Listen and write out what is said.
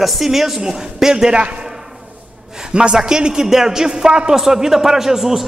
A si mesmo, perderá. Mas aquele que der de fato a sua vida para Jesus,